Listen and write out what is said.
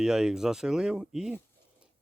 Я їх заселив і.